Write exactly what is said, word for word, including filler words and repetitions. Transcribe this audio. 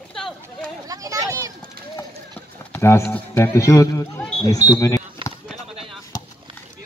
Last ten to shoot. Miscommunication.